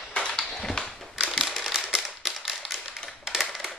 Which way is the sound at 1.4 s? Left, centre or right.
Centre.